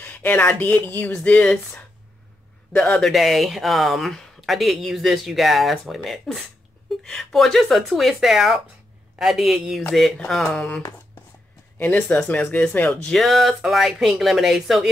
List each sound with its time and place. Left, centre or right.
0.0 s speech: left
3.0 s speech: centre
11.8 s speech: centre
13.0 s speech: centre